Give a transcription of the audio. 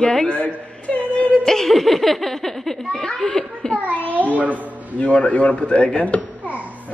Eggs? 10 out of 10. You want to put the egg in? Yeah.